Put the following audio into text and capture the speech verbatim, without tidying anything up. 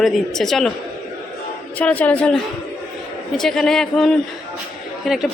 দিচ্ছে। চলো চলো চলো চলো নিচে। এখানে এখন এখানে একটা।